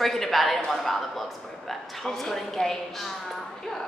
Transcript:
Spoken about it in one of our other vlogs, but Tiles got engaged. Yeah.